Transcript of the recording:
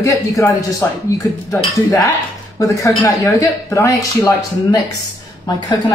You could either just like, you could like do that with a coconut yogurt, but I actually like to mix my coconut.